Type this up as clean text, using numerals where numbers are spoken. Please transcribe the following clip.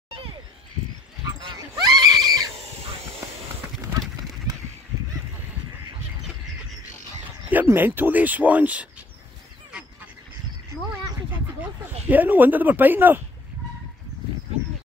They're mental, these swans. Molly actually tried to go for them. Yeah, no wonder they were biting her.